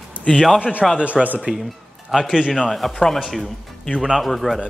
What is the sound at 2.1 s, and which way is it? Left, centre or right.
Speech, centre.